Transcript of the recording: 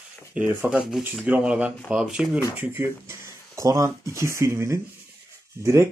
Fakat bu çizgi romana ben paha biçemiyorum. Çünkü Conan 2 filminin direkt